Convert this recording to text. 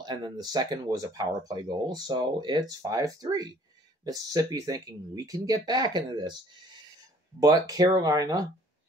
And then the second was a power play goal, so it's 5-3. Mississippi thinking we can get back into this. But Carolina